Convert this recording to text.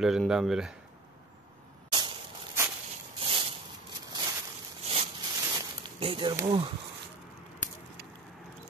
Biri. Nedir bu?